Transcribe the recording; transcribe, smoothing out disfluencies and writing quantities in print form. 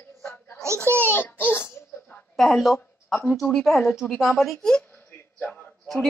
पहन लो अपनी चूड़ी, पहन लो। चूड़ी कहाँ पर है की चूड़ी?